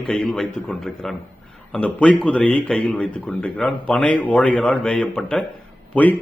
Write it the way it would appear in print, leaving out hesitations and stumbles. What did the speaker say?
கையில் வைத்துக் கொண்டிருக்கிறான். அந்த பொய்க்குதிரையை கையில் வைத்துக் கொண்டிருக்கிறான். பனை ஓலைகளால் வேயப்பட்ட பொய்.